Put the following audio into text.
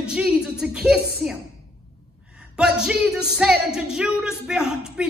Jesus to kiss him. But Jesus said unto Judas,